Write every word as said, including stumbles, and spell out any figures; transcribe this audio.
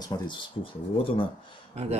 Смотрите, вспухла. Вот она. А, да.